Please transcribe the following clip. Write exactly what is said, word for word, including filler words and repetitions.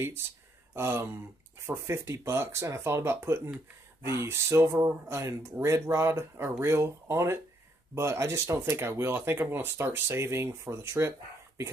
Um, for fifty bucks, and I thought about putting the silver and red rod or reel on it, but I just don't think I will. I think I'm gonna start saving for the trip because